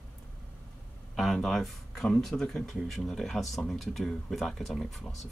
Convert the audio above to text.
And I've come to the conclusion that it has something to do with academic philosophy.